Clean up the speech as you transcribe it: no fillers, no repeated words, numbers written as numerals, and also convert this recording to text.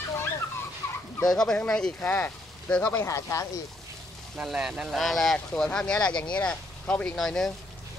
เดินเข้าไปข้างในอีกค่ะ เดินเข้าไปหาช้างอีก นั่นแหละ นั่นแหละ นั่นแหละสวยภาพนี้แหละ อย่างนี้แหละ เข้าไปอีกหน่อยนึง